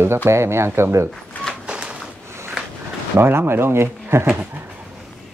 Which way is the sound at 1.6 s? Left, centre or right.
Centre.